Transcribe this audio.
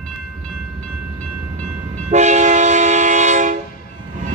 (no speech)